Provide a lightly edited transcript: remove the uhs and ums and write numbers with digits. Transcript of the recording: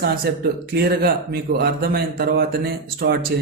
Concept క్లియర్గా మీకు అర్థమైన తర్వాతనే స్టార్ట్ చేయండి.